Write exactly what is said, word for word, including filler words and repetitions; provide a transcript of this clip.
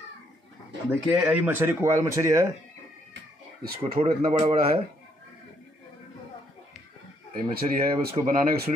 देखिए यही मछली कोवाल मछली है, इसको थोड़ा इतना बड़ा बड़ा है, ये मछली है। अब इसको बनाने का शुरू।